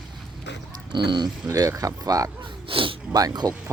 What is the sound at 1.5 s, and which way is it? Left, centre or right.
Speech, right.